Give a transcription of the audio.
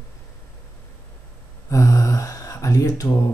Ali je to.